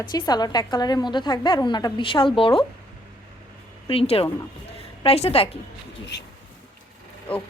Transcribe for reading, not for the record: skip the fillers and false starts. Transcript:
সালোয়ারটা এক কালারের মধ্যে থাকবে আর ওড়নাটা বিশাল বড় প্রিন্টের ওড়না। প্রাইসটা তো একই। জি। ও।